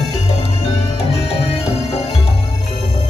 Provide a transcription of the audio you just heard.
(no speech)